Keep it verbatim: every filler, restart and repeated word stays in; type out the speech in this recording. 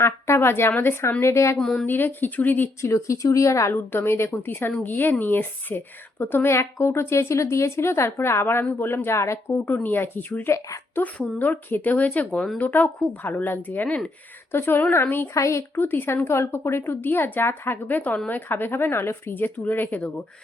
আটটা বাজে। আমাদের সামনের এক মন্দিরে খিচুড়ি দিচ্ছিল, খিচুড়ি আর আলুর দম। এই দেখুন তিশান গিয়ে নিয়ে এসছে। প্রথমে এক কৌটো চেয়েছিল, দিয়েছিল, তারপরে আবার আমি বললাম যা আর এক কৌটো নিয়ে আয়। খিচুড়িটা এত সুন্দর খেতে হয়েছে, গন্ধটাও খুব ভালো লাগছে জানেন তো। চলুন আমি খাই একটু, তিশানকে অল্প করে একটু দিই, আর যা থাকবে তন্ময় খাবে খাবে, নাহলে ফ্রিজে তুলে রেখে দেবো।